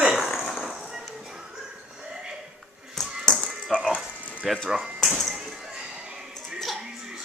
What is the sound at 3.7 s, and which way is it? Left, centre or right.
Rattle, centre.